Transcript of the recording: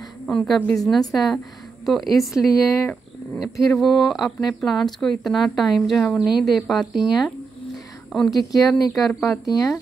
उनका बिज़नेस है, तो इसलिए फिर वो अपने प्लांट्स को इतना टाइम जो है वो नहीं दे पाती हैं, उनकी केयर नहीं कर पाती हैं।